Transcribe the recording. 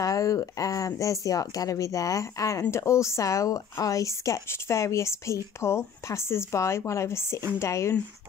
There's the art gallery there, and also I sketched various people, passers by, while I was sitting down.